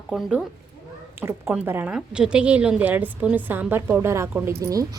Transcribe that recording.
ಹಾಕ್ಕೊಂಡು ರುಬ್ಕೊಂಡು ಬರೋಣ. ಜೊತೆಗೆ ಇಲ್ಲೊಂದು 2 ಸ್ಪೂನು ಸಾಂಬಾರು ಪೌಡರ್ ಹಾಕ್ಕೊಂಡಿದ್ದೀನಿ.